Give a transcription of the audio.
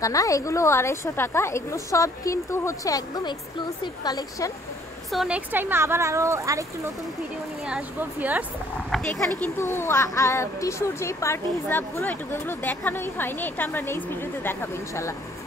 না, এগুলো 250 টাকা। এগুলো সব কিন্তু হচ্ছে একদম exclusive collection. So next time আবার আরেকটু নতুন ভিডিও নিয়ে আসবো ভিউয়ার্স। এখানে কিন্তু টিস্যুর যেই পার্টি হিজাবগুলো, এগুলো দেখানোই হয়নি, এটা আমরা নেক্সট ভিডিওতে দেখাবো ইনশাল্লাহ।